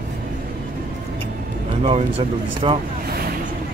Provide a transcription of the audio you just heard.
هنا وين Saint-Augustin.